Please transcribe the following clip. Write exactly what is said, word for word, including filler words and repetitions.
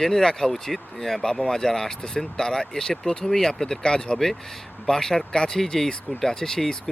জেনে রাখা উচিত, বাবা মা যারা আসতেছেন তারা এসে প্রথমেই আপনাদের কাজ হবে বাসার কাছেই যে স্কুলটা আছে সেই স্কুল।